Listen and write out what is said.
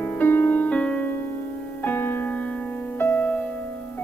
(no speech)